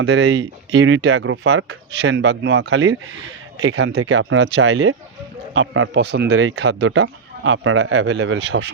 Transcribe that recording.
আমাদের এই unit agro park Senbag নোয়াখালীর, এখান থেকে আপনারা চাইলে আপনার পছন্দের এই খাদ্যটা আপনারা অ্যাভেলেবেল সব।